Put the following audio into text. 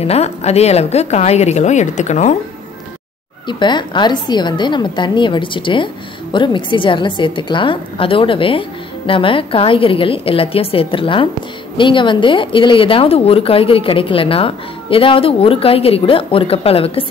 அதே அளவுக்கு காய்கறிகளும் எடுத்துக்கணும். இப்போ அரிசியை வந்து நம்ம தண்ணியை வடிச்சிட்டு ஒரு மிக்சி ஜாரில் சேர்த்துக்கலாம். அதோடவே நம்ம காய்கறிகள் எல்லாத்தையும் சேர்த்துடலாம். நீங்கள் வந்து இதில் ஏதாவது ஒரு காய்கறி கிடைக்கலன்னா ஏதாவது ஒரு காய்கறி கூட ஒரு கப் அளவுக்கு.